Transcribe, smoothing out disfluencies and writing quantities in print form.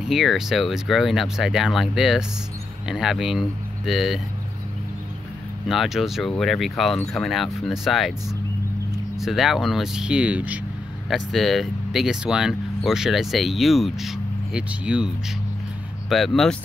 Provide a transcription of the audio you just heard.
Here, so it was growing upside down like this and having the nodules or whatever you call them coming out from the sides. So that one was huge. That's the biggest one, or should I say huge. It's huge. But most